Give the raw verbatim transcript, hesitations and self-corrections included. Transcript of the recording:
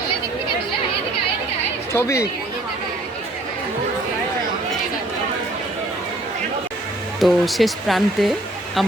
ছবি। তো শেষ প্রান্তে।